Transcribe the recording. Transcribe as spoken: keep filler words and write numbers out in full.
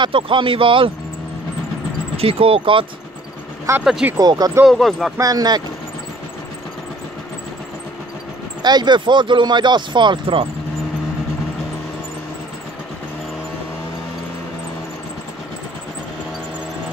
Hamival csikókat. Hát a csikókat dolgoznak, mennek. Egyből fordulunk majd aszfaltra.